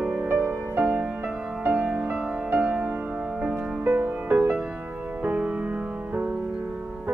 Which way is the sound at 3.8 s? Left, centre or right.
Right.